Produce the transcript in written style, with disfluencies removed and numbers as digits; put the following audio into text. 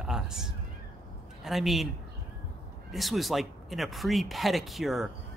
Us. And I mean, this was like in a pre-pedicure